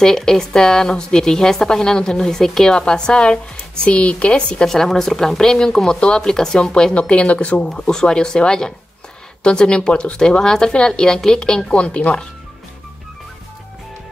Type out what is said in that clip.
Esta nos dirige a esta página donde nos dice qué va a pasar, si cancelamos nuestro plan premium, como toda aplicación, pues no queriendo que sus usuarios se vayan. Entonces no importa, ustedes bajan hasta el final y dan clic en continuar.